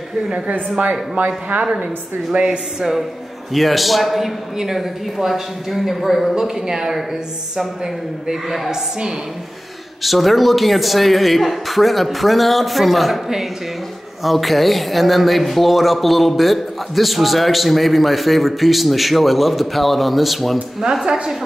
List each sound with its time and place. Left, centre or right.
1.1 s speech: right
1.6 s a woman's voice: right
2.3 s speech: right
2.8 s a man's voice: centre
6.3 s a man's voice: centre
10.0 s speech: centre
14.2 s speech: centre
20.8 s a man's voice: centre